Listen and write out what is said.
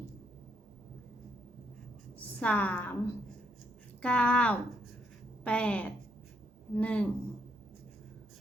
3 9 8 1.